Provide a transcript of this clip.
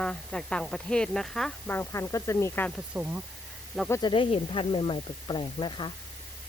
จากต่างประเทศนะคะ บางพันธุ์ก็จะมีการผสม เราก็จะได้เห็นพันธุ์ใหม่ๆแปลกๆนะคะ